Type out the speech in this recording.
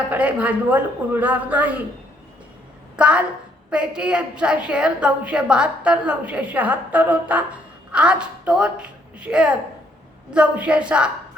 कडे भांडवल उरणार नाही. काल पेटीएमचा शेअर 972, 976 होता. आज तोच शेअर 906.